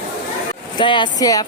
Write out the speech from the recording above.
তাই আজকে।